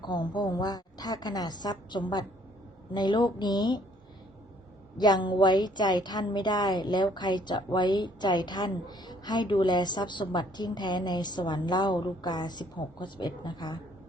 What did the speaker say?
ของพระองค์ว่าถ้าขนาดทรัพย์สมบัติในโลกนี้ ยังไว้ใจท่านไม่ได้ แล้วใครจะไว้ใจท่านให้ดูแลทรัพย์สมบัติเที่ยงแท้ในสวรรค์เล่าลูกา 16 ข้อ 11 นะคะ